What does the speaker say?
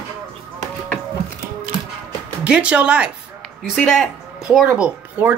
Get your life. You see that? Portable.